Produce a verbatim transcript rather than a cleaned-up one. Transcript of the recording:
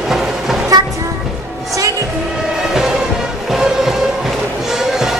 キャッチャー、茂木君。